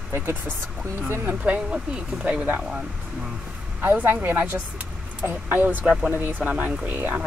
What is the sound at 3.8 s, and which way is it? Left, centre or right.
Speech, right.